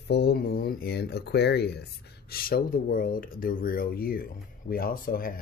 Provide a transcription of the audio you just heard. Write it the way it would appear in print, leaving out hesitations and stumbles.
Full moon in Aquarius. Show the world the real you. We also have